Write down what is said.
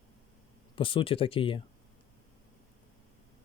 По суті, так і є.